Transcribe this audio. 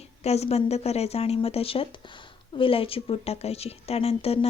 Gas बंद करायचा आणि मग त्याच्यात विलायची पूड टाकायची. त्यानंतर.